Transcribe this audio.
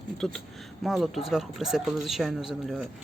Тут мало, тут зверху присипали звичайно землею.